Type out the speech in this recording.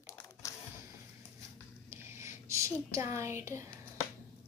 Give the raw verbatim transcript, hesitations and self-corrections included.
She died.